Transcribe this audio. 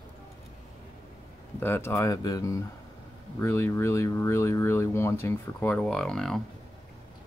that I have been really, really, really, really wanting for quite a while now.